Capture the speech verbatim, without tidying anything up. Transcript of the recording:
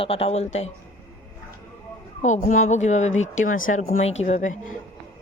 কথা বলতে। ও ঘুমাবো কীভাবে, ভিকটিম আছে, আর ঘুমাই কীভাবে?